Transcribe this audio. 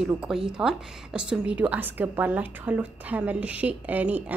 ቆይተዋል። እሱም ቪዲዮ አስገባላችኋለሁ ተመልሼ እኔ።